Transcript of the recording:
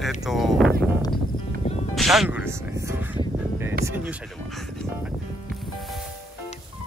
ジャングルですね。潜入したいと思います。